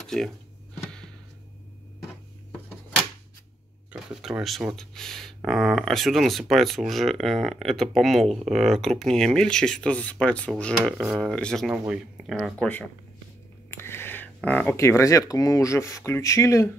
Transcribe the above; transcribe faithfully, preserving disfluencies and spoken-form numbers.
Где? Как ты открываешься? Вот. А, а сюда насыпается уже, э, это помол э, крупнее, мельче, сюда засыпается уже э, зерновой кофе. А, окей, в розетку мы уже включили.